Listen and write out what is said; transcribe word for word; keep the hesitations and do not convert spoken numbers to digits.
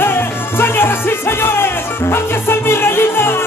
Señoras y señores, aquí está el mi rayita.